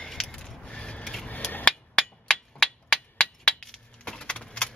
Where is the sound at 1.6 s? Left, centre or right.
Centre.